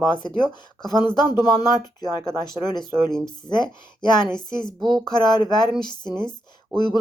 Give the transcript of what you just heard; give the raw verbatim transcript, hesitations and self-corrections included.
Bahsediyor. Kafanızdan dumanlar tutuyor arkadaşlar, öyle söyleyeyim size. Yani siz bu kararı vermişsiniz.